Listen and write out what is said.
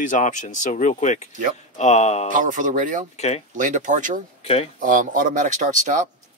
These options. So real quick. Yep. Power for the radio. Okay. Lane departure. Okay. Automatic start stop.